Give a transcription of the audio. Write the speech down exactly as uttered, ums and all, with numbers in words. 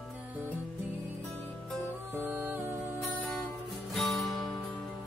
Atiku.